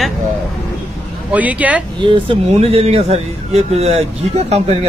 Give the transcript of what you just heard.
और ये क्या है? ये इससे मुंह नहीं जलेगा सर, ये घी का काम करेंगे।